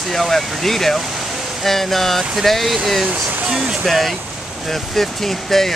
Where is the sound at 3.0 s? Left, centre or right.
Right.